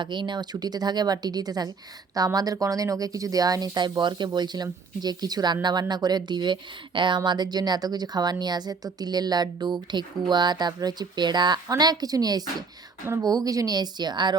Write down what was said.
থাকেই না, ছুটিতে থাকে বা টিটিতে থাকে। তো আমাদের কোনো দিন ওকে কিছু দেওয়া হয়নি, তাই বরকে বলছিলাম যে কিছু রান্না বান্না করে দিবে, আমাদের জন্য এত কিছু খাবার নিয়ে আসে। তো তিলের লাড্ডু, ঠেকুয়া, তারপরে হচ্ছে পেড়া, অনেক কিছু নিয়ে এসেছে, মানে বহু কিছু নিয়ে এসেছে। আর।